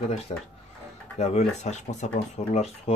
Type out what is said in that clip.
Arkadaşlar ya böyle saçma sapan sorular.